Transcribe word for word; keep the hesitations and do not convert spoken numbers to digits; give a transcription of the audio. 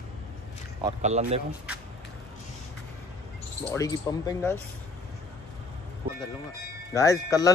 और कल्लन देखो बॉडी की pumping guys, कर लूंगा गाइस। कल्लन।